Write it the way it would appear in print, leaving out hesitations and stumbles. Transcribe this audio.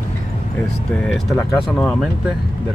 Esta es la casa nuevamente.